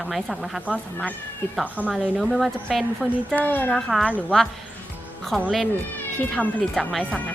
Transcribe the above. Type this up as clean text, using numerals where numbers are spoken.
ไม้สักนะคะ ก็สามารถติดต่อเข้ามาเลยเนอะไม่ว่าจะเป็นเฟอร์นิเจอร์นะคะ หรือว่า ของเล่นที่ทำผลิตจากไม้สักนะ